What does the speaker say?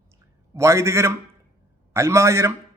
വൈദികരും അൽമായരും.